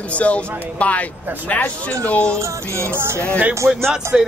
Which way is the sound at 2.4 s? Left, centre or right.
Right.